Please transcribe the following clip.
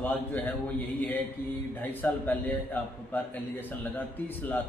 सवाल जो है वो यही है कि 2.5 साल पहले आप पर एलिगेशन लगा 30 लाख।